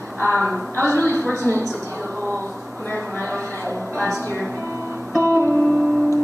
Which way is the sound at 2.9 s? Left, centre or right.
Left.